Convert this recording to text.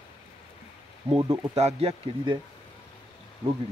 Mũndũ ũtangĩakĩrire rũgiri.